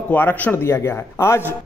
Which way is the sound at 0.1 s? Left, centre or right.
Left.